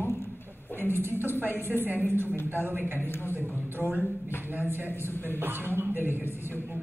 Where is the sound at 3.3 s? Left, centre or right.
Right.